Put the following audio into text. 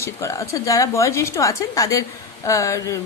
করা, অর্থাৎ যারা বয়োজ্যেষ্ঠ আছেন তাদের।